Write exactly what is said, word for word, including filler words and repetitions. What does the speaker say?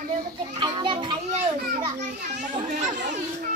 খাইলে খাইলে।